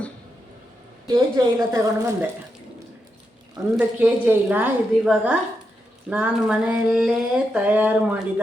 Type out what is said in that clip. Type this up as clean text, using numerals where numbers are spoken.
KG ಐಲ ತಗೊಂಡು ಬಂದೆ, 1 KG ಐಲ. ಇದು ಇವಾಗ ನಾನು ಮನೆಯಲ್ಲೇ ತಯಾರು ಮಾಡಿದ.